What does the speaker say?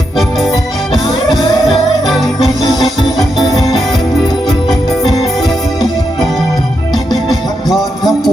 ทั้งทอนทั้ง